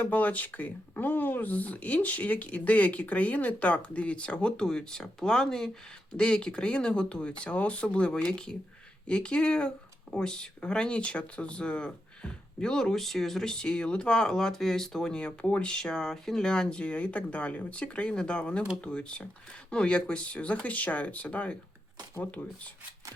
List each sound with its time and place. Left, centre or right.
0.0 s speech: centre